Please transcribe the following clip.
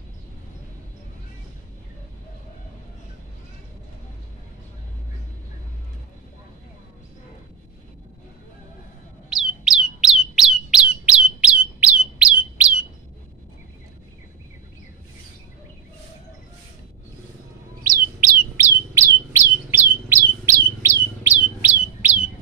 (no speech)